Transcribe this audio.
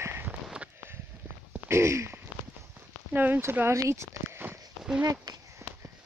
Nevím, co dál říct. Jinak.